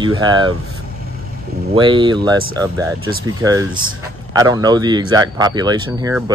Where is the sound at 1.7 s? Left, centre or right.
Centre.